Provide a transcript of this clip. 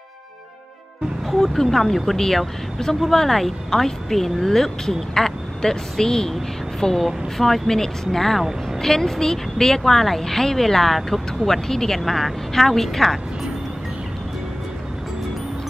พูดพึมพำอยู่คนเดียวครูส้มพูดว่าอะไร I've been looking at the sea for 5 minutes now. Tense นี้เรียกว่าอะไรให้เวลาทบทวนที่เรียนมา 5 วิค่ะ